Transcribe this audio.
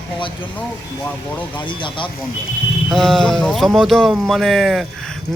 হওয়ার জন্য বড় গাড়ি যাতায়াত বন্ধ। সম্ভবত মানে।